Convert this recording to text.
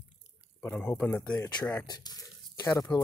But I'm hoping that they attract caterpillars.